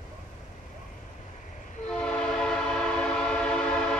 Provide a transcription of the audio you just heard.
(no speech)